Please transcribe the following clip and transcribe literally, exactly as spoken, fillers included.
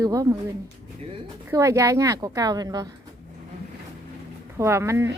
คือว่ามืออื่น คือว่าย้ายยากกว่าเก่าแม่นบ่ เพราะว่ามัน